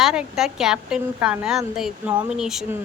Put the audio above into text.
டேரெக்டாக கேப்டனுக்கான அந்த நாமினேஷன்.